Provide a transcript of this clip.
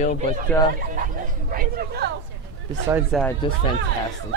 But besides that, just fantastic.